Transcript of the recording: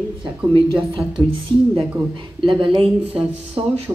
Come già fatto il sindaco, la valenza socio.